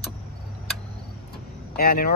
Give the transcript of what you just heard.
And in order